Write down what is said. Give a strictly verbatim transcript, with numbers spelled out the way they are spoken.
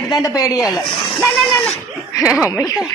എന്റെ പേടിയല്ല. അമ്മയ്ക്ക്.